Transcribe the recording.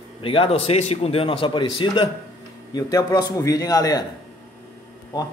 Obrigado a vocês, fiquem com Deus, nossa Aparecida. E até o próximo vídeo, hein, galera. Ó.